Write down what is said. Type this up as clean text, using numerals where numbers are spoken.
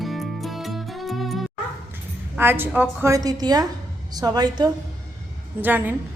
আজ অক্ষয় তৃতীয়া, সবাই তো জানেন।